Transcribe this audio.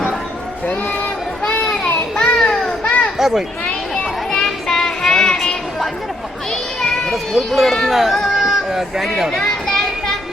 ആ പോയി. ഇവിടെ സ്കൂൾ പിള്ളേർ നടത്തുന്ന ക്യാൻറ്റീൻ അവിടെ.